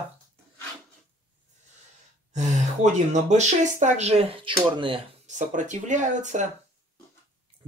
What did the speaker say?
Ходим на b6 также. Черные сопротивляются.